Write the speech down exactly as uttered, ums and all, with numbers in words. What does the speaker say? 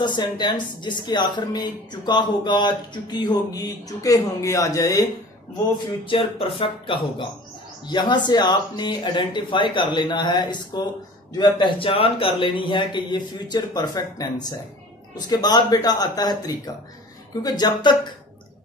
Sentence जिसके आखिर में चुका होगा, चुकी होगी, चुके होंगे आ जाए, वो फ्यूचर परफेक्ट का होगा। यहां से आपने आइडेंटिफाई कर लेना है, इसको जो है पहचान कर लेनी है कि ये future perfect tense है। उसके बाद बेटा आता है तरीका, क्योंकि जब तक।